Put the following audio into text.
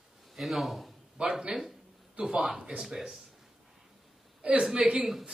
You know, what name? Tufan Express. Is making